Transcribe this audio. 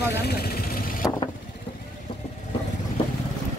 ගන්න.